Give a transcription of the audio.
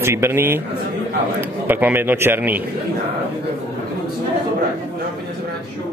Stříbrný, pak mám jedno černý.